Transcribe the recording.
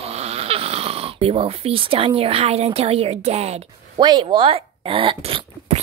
We will feast on your hide until you're dead. Wait, what?